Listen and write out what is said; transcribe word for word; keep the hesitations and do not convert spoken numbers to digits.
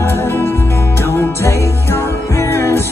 Don't take your parents'